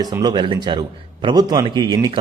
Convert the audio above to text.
వెల్లడించారు. ప్రభుత్వానికి ఎన్ని